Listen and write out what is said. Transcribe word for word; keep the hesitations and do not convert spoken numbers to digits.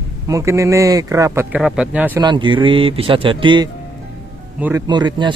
Mungkin ini kerabat-kerabatnya Sunan Giri, bisa jadi murid-muridnya.